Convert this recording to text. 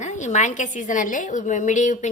ಈ ಮಾವಿನಕಾಯಿ ಸೀಸನಲ್ಲಿ ಮಿಡಿ ಉಪ್ಪಿನ.